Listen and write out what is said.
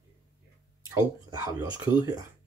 Hov, der har vi også kød her.